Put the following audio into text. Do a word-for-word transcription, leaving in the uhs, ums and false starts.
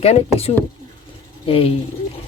এখানে কিছু এই।